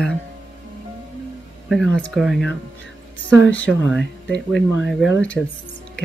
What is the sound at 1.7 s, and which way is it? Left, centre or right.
Speech, centre.